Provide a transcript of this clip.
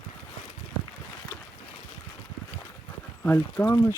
Альтаночка.